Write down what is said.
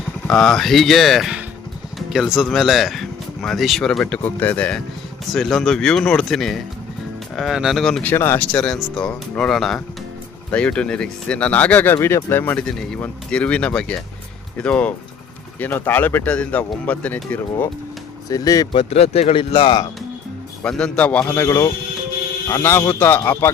ಹೀಗೆ ಕೆಲಸದ ಮೇಲೆ ಮಹದೇಶ್ವರ ಬೆಟ್ಟಕ್ಕೆ ಹೋಗ್ತಾ ಇದೆ. ಸೊ ಇಲ್ಲೊಂದು ವ್ಯೂ ನೋಡ್ತೀನಿ, ನನಗೊಂದು ಕ್ಷಣ ಆಶ್ಚರ್ಯ ಅನಿಸ್ತು. ನೋಡೋಣ, ದಯವಿಟ್ಟು ನಿರೀಕ್ಷಿಸಿ. ನಾನು ಆಗಾಗ ವೀಡಿಯೋ ಪ್ಲೇ ಮಾಡಿದ್ದೀನಿ ಈ ಒಂದು ತಿರುವಿನ ಬಗ್ಗೆ. ಇದು ಏನೋ ತಾಳಬೆಟ್ಟದಿಂದ 9ನೇ ತಿರುವು. ಸೊ ಇಲ್ಲಿ ಭದ್ರತೆಗಳಿಲ್ಲ, ಬಂದಂಥ ವಾಹನಗಳು ಅನಾಹುತ.